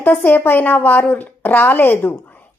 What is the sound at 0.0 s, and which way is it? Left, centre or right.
A woman's voice, left.